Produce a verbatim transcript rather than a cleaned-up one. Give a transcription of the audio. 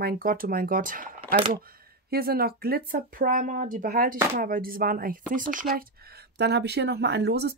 Mein Gott, oh mein Gott. Also hier sind noch Glitzer-Primer, die behalte ich mal, weil die waren eigentlich nicht so schlecht. Dann habe ich hier nochmal ein loses